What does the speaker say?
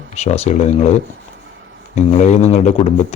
വിശ്വാസികളെ, നിങ്ങളെയും നിങ്ങളുടെ കുടുംബത്തെ.